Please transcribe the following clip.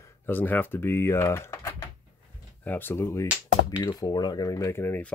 Doesn't have to be absolutely beautiful. We're not going to be making any